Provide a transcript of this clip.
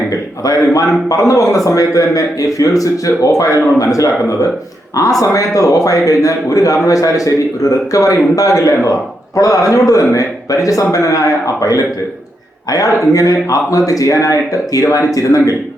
എങ്കിൽ, അതായത് വിമാനം പറന്നു പോകുന്ന സമയത്ത് തന്നെ ഈ ഫ്യൂൽ സ്വിച്ച് ഓഫായെന്ന് നമ്മൾ മനസ്സിലാക്കുന്നത്, ആ സമയത്ത് അത് ഓഫായി കഴിഞ്ഞാൽ ഒരു കാരണവശാലും ശരി ഒരു റിക്കവറി ഉണ്ടാകില്ല എന്നതാണ്. അപ്പോൾ അത് അറിഞ്ഞുകൊണ്ട് തന്നെ പരിചയസമ്പന്നനായ ആ പൈലറ്റ് അയാൾ ഇങ്ങനെ ആത്മഹത്യ ചെയ്യാനായിട്ട് തീരുമാനിച്ചിരുന്നെങ്കിൽ